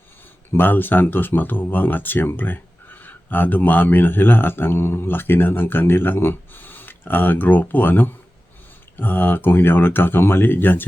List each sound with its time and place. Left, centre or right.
0.5 s speech: left